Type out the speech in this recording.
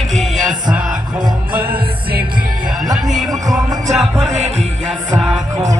Me·asako misibia. Nang·ni mikron mikchapade me·asako.